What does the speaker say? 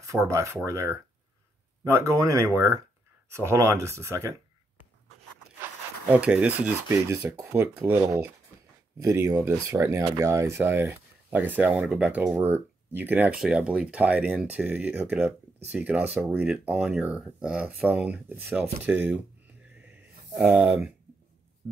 4x4 there. Not going anywhere. So hold on just a second. Okay, this will just be just a quick little video of this right now, guys. Like I said, I want to go back over. You can actually, I believe, tie it into, you hook it up so you can also read it on your phone itself too.